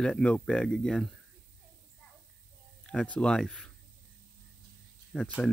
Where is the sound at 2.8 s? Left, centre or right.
Centre.